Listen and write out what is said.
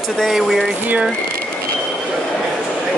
Today we are here.